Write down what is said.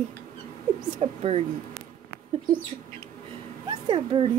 Who's that birdie? Who's that birdie?